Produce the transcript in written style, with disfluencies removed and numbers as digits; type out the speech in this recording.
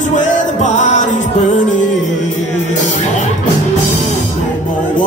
Where the body's burning. No more.